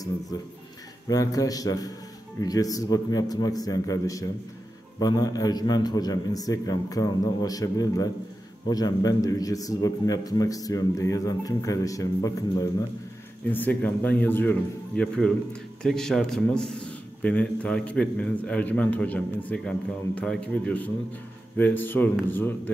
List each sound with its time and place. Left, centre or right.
0.3 s a man's voice: centre